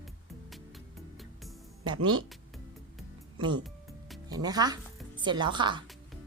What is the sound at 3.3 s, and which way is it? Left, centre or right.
A woman's voice, centre.